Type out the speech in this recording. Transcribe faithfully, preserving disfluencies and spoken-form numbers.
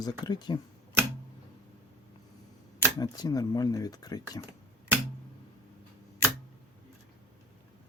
Закриті, а ці нормально відкриті.